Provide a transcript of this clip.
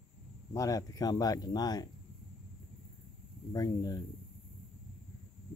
Might have to come back tonight, bring the